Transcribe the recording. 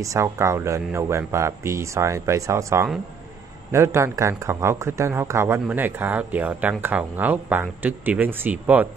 29 လိူၼ်ၼူဝ်ႇဝႅမ်ႇပႃႇ ပီ 2022။ ၼႂ်းတွၼ်ႈၵၢၼ်ၶၢဝ်ႇငၢဝ်းၶိုၵ်ႉတွၼ်းႁဝ်းၶႃႈ ဝၼ်းမိူဝ်ႈၼႆႉၶႃႈ တေဢဝ်တင်းၶၢဝ်ႇငၢဝ်းပၢင်တိုၵ်း တီႈဝဵင်းသီႇပေႃႉ